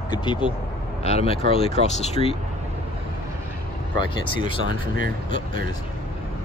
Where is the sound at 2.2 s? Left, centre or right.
Right.